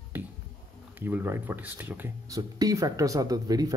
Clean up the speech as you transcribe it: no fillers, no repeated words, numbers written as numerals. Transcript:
T. You will write what is T, okay? So T factors are the very